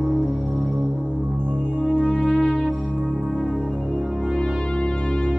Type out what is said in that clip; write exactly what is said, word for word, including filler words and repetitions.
(no speech)